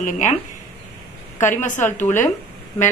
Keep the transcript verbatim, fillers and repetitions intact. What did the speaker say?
கறி மசால் தூள்.